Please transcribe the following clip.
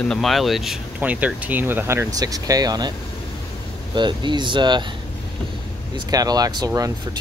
In the mileage, 2013 with 106K on it. But these Cadillacs will run for